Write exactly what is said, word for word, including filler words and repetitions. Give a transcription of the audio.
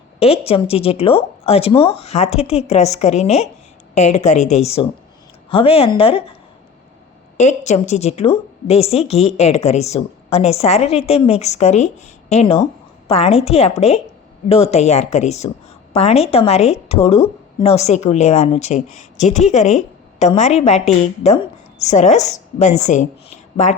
એક ચમચી જેટલો અજમો હાથેથી ક્રશ કરીને એડ કરી દઈશું. હવે અંદર એક ચમચી જેટલું દેશી ઘી એડ કરીશું અને સારી રીતે મિક્સ કરી એનો પાણીથી આપણે ડો તૈયાર કરીશું. પાણી તમારે થોડું નવસેકું લેવાનું છે, જેથી કરી તમારી બાટી એકદમ સરસ બનશે. બાટી.